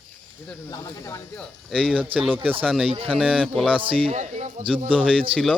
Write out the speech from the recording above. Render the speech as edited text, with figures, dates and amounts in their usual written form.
এই হচ্ছে লোকেশান, এইখানে পলাশী যুদ্ধ হয়েছিল।